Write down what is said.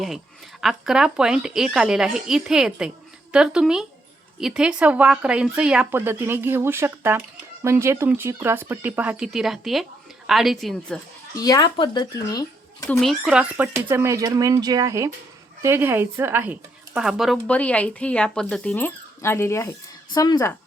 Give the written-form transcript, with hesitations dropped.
आहे. 11.1 आलेला आहे, इथे येते. तर तुम्ही इथे 11.25 इंच या पद्धतीने घेऊ शकता. म्हणजे तुमची क्रॉसपट्टी पहा किती राहते, 2.5 इंच. या पद्धतीने तुम्ही क्रॉसपट्टीचं मेजरमेंट जे आहे ते घ्यायचं आहे. पहा, बरोबर या इथे या पद्धतीने आलेली आहे. समजा.